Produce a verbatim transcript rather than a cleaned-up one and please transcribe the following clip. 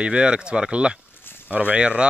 يبارك تبارك الله، أربعين.